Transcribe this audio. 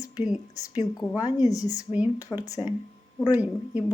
спілкування зі своїм Творцем у раю. І